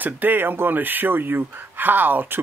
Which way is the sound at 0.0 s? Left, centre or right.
Right.